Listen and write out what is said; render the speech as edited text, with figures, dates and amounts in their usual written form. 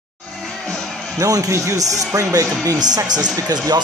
No one can accuse Springbake of being sexist because we all